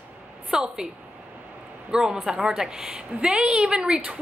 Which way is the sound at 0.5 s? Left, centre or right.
Centre.